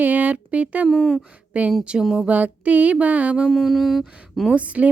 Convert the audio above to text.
అర్పితము, పెంచుము భక్తి భావమును. ముస్లిం.